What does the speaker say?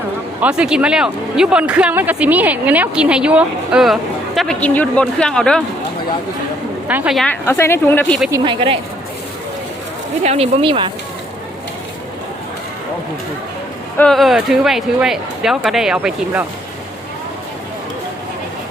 อ๋อซื้อกินมาแล้ว อยู่บนเครื่องมันก็สิมีให้แนวกินให้อยู่เออ จะไปกินอยู่บนเครื่องเอาเด้อ ถังขยะเอาใส่ในถุงแล้วพี่ไปทิมให้ก็ได้ อยู่แถวนี้บ่มีหมา เออเออถือไว้ถือไว้ เดี๋ยวก็ได้เอาไปทิมแล้ว